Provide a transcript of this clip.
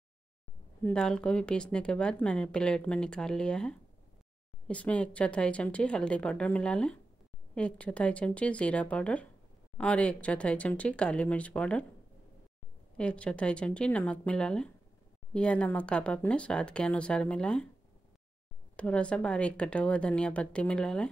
दाल को भी पीसने के बाद मैंने प्लेट में निकाल लिया है। इसमें 1/4 चमची हल्दी पाउडर मिला लें, 1/4 चमची ज़ीरा पाउडर और 1/4 चमची काली मिर्च पाउडर, 1/4 चमची नमक मिला लें। यह नमक आप अपने स्वाद के अनुसार मिलाएं। थोड़ा सा बारीक कटा हुआ धनिया पत्ती मिला लें।